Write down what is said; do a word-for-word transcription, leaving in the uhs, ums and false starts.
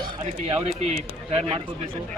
ಅದಕ್ಕೆ ಯಾವ ರೀತಿ ತಯಾರು ಮಾಡ್ಕೋಬೇಕು.